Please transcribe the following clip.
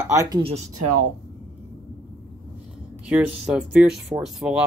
I can just tell. Here's the Fierce Force